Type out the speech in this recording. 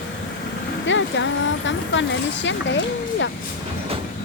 Twb cov kab muaj ko ntawd nws siab ntev yom.